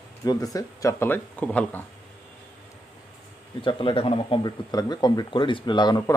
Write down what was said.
জ্বলতেছে চারটা লাইট, খুব হালকা। এই চারটা লাইট এখন আমার কমপ্লিট করতে লাগবে। কমপ্লিট করে ডিসপ্লে লাগানোর পর।